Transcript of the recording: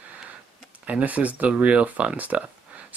And this is the real fun stuff.